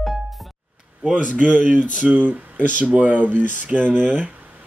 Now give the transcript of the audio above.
What's good, YouTube? It's your boy LV Skinny.